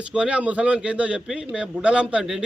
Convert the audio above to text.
తీసుకొని ఆ ముసలోనికి ఏందో చెప్పి మేము బుడ్డలు అమ్ముతాం.